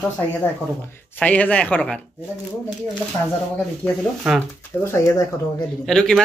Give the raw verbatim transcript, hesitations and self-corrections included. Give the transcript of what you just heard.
চাৰি হাজাৰ এশ টকা। চাৰি হাজাৰ এশ টকাত। এইবিলাক এইবোৰ নেকি, এইবিলাক পাঁচ হাজাৰ টকাকৈ বিকি আছিলোঁ। অঁ। এইবোৰ চাৰি হাজাৰ এশ টকাকৈ দিম। এইটো কিমান?